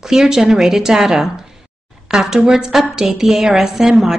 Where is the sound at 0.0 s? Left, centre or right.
Centre.